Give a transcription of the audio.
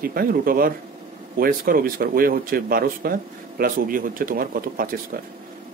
কি পাই? Root over OA square OB square. OA হচ্ছে 12 square plus Obi হচ্ছে তোমার কত? 5 স্কোয়ার।